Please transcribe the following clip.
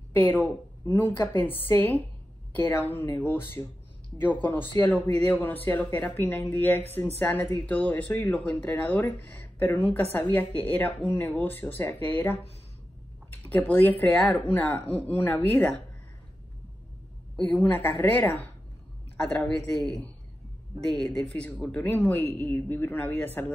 Pero nunca pensé que era un negocio. Yo conocía los videos, conocía lo que era P90X, Insanity y todo eso, y los entrenadores, pero nunca sabía que era un negocio, o sea, que podías crear una vida y una carrera a través del fisicoculturismo y vivir una vida saludable.